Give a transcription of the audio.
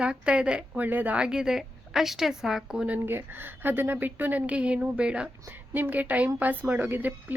ಆಗ್ತಾಯಿದೆ, ಒಳ್ಳೆಯದಾಗಿದೆ, ಅಷ್ಟೇ ಸಾಕು ನನಗೆ. ಅದನ್ನು ಬಿಟ್ಟು ನನಗೆ ಏನೂ ಬೇಡ. ನಿಮಗೆ ಟೈಮ್ ಪಾಸ್ ಮಾಡೋಗಿದ್ರೆ.